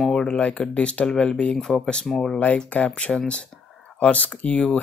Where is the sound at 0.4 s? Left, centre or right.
Left.